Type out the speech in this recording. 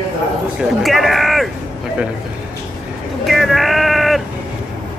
Okay. Together! Okay. Together!